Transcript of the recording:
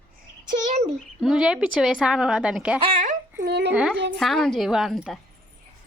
చేయండి. నువ్వు చేయించవే స్నానం దానికే. నేను స్నానం చేయవా అంట.